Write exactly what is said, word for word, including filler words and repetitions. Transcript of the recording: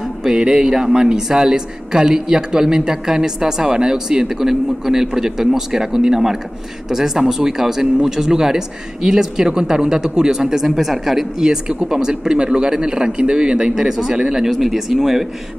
Pereira, Manizales, Cali y actualmente acá en esta sabana de Occidente con el, con el proyecto en Mosquera, Cundinamarca. Entonces estamos ubicados en muchos lugares y les quiero contar un dato curioso antes de empezar, Karen, y es que ocupamos el primer lugar en el ranking de vivienda de interés social en el año dos mil diecinueve.